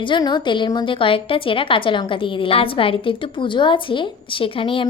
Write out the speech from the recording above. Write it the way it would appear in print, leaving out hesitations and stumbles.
জন্য তেলের মধ্যে কয়েকটা চেরা কাঁচা লঙ্কা দিয়ে দিলাম। আজ বাড়িতে একটু পুজো আছে, সেখানেই আমি।